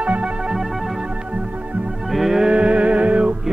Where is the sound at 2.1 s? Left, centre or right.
Centre.